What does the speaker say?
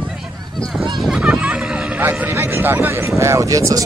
Aj, primite tako lijepo. Evo, djeca su.